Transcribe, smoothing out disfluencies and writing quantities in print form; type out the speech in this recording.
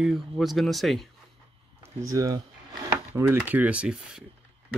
Was gonna say is I'm really curious if the